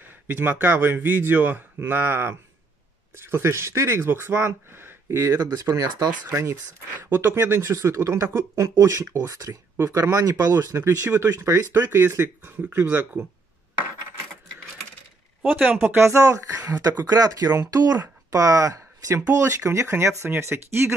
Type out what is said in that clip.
Ведьмака в М-видео на PlayStation 4, Xbox One. И это до сих пор у меня осталось храниться. Вот только меня интересует, вот он такой, он очень острый. Вы в карман не положите. На ключи вы точно повесите, только если к рюкзаку. Вот я вам показал такой краткий рум-тур по всем полочкам, где хранятся у меня всякие игры.